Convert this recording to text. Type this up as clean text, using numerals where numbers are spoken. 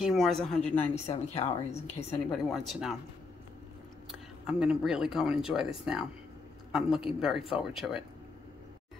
Quinoa is 197 calories, in case anybody wants to know. I'm going to really go and enjoy this now. I'm looking very forward to it.